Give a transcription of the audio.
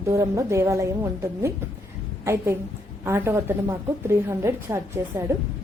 దూరంలో దేవాలయం ఉంటుంది. అయితే ఆటో అతను మాకు 300 ఛార్జ్ చేశాడు.